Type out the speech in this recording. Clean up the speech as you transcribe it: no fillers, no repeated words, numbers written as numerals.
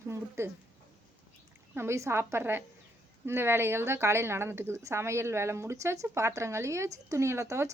கும்பிட்டு நான் போய் சாப்பிட்றேன். இந்த வேலைகள் தான் காலையில் நடந்துட்டு இருக்குது. சமையல் வேலை முடிச்சாச்சு, பாத்திரம் கழுவியாச்சு, துணியெல்லாம் துவைச்சி.